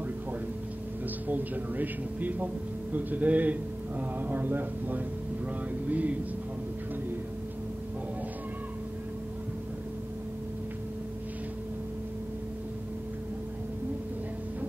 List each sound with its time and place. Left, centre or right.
1.2 s speech: right